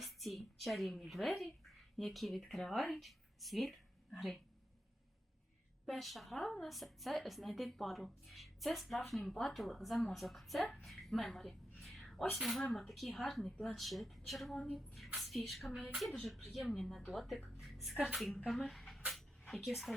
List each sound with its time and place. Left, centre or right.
0.0 s a woman's voice: centre
5.8 s a woman's voice: centre
11.8 s a sound: centre
12.7 s a woman's voice: centre
14.5 s speech: centre
14.9 s a woman's voice: centre
17.6 s a sound: centre
17.9 s a woman's voice: centre
18.4 s speech: centre
19.1 s a sound: centre